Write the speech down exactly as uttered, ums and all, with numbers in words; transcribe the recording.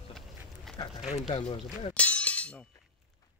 Ah, está reventando eso. No.